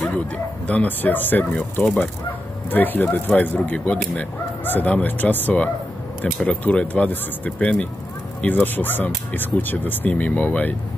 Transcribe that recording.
Ljudi, danas je 7. oktobar 2022. godine, 17 časova, temperatura je 20 stepeni. Izašao sam iz kuće da snimim ovaj